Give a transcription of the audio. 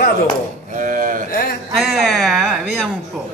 Vediamo un po'.